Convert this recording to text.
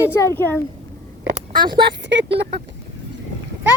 Geçerken. Allah seni.